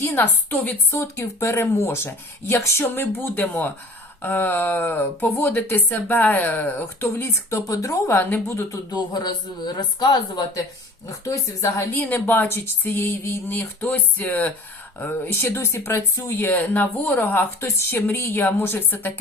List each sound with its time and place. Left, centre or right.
0.0 s speech: left
0.5 s speech: left
0.9 s speech: left
7.0 s speech: left
8.1 s speech: left
8.9 s speech: left
11.3 s speech: left
16.5 s speech: left